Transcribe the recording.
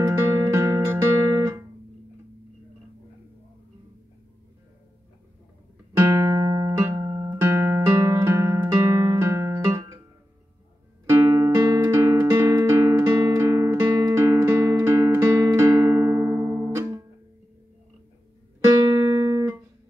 (no speech)